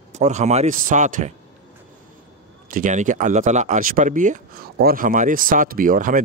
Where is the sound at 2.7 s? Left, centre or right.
Right.